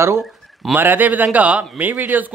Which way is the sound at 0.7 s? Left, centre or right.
Right.